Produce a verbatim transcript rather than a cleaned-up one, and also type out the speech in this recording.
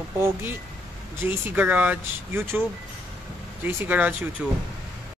Pogi, J C Garage, YouTube, J C Garage YouTube.